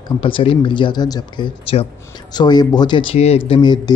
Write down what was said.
Compulsory मिल जाता है जब के जब। सो ये बहुत ही अच्छी है एकदम। ये।